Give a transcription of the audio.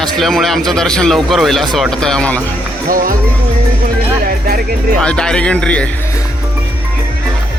असल्यामुळे आमचं दर्शन लवकर होईल असं वाटतं आहे आम्हाला. आज डायरेक्ट एंट्री आहे.